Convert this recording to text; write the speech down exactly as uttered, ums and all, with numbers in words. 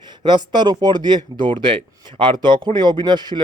রাস্তার উপর দিয়ে দৌড় দেয়। আর তখনই অবিনাশ শীলের।